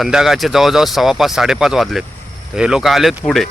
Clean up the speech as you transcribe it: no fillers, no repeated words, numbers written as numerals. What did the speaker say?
संध्याकाळचे जवळजवळ 5:15 5:30 वाजलेत. तर हे लोक आलेत पुढे.